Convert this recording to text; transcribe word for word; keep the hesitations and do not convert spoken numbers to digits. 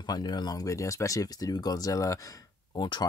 Point doing a long video, especially if it's to do with Godzilla or try.